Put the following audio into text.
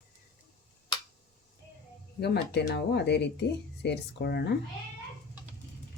ಈಗ ಮತ್ತೆ ನಾವು ಅದೇ ರೀತಿ ಸೇರಿಸ್ಕೊಳ್ಳೋಣ.